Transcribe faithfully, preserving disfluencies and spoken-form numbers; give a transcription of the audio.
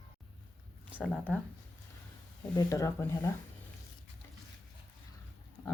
चला आता हे बेटर आपण ह्याला.